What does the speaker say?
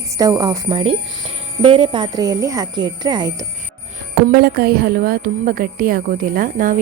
Stove off ಮಾಡಿ ಬೇರೆ ಪಾತ್ರೆಯಲ್ಲಿ ಹಾಕಿ ಇಟ್ಟರೆ ಆಯಿತು. ಕುಂಬಳಕಾಯಿ ಹಲ್ವ ತುಂಬ ಗಟ್ಟಿಯಾಗೋದಿಲ್ಲ. ನಾವು.